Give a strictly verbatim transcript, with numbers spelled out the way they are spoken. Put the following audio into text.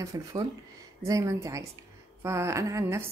في الفرن زي ما انت عايزه. فأنا عن نفسي.